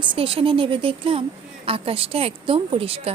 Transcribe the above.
স্টেশনে নেমে দেখলাম আকাশটা একদম পরিষ্কার।